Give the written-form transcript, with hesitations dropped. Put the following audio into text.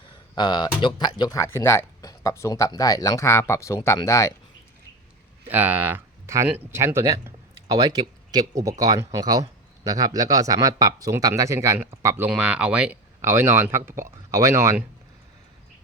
ยกถาดขึ้นได้ ปรับสูงต่ำได้ หลังคาปรับสูงต่ำได้ ชั้นตัวเนี้ยเอาไว้เก็บอุปกรณ์ของเขานะครับ แล้วก็สามารถปรับสูงต่ำได้เช่นกัน ปรับลงมาเอาไว้นอนพักเอาไว้นอน